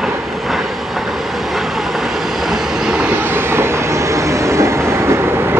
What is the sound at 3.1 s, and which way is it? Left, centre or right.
Train, right.